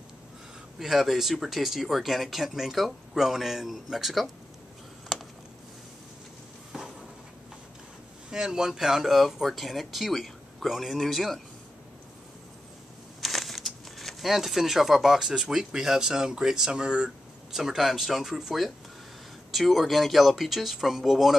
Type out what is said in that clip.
We have a super tasty organic Kent mango grown in Mexico. And 1 pound of organic kiwi grown in New Zealand. And to finish off our box this week, we have some great summertime stone fruit for you. 2 organic yellow peaches from Wawona,